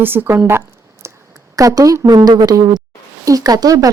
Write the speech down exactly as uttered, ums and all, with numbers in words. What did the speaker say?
ಸಿಕೊಂಡ. ಕತೆ ಮುಂದುವರಿಯುವುದು. ಈ ಕತೆ.